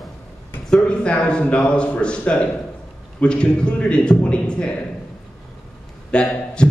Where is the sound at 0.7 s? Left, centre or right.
Centre.